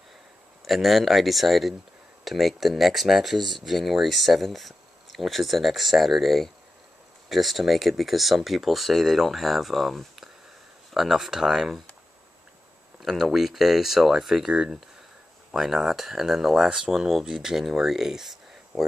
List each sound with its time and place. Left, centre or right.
0.7 s speech: centre
13.0 s speech: centre
14.5 s speech: centre
15.5 s speech: centre